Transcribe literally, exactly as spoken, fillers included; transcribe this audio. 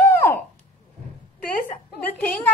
No! This, the thing.